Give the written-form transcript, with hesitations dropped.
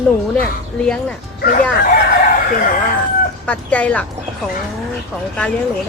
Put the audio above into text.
หนูเนี่ยเลี้ยงเนี่ยไม่ยากเพียงแต่ว่าปัจจัยหลักของการเลี้ยงหนู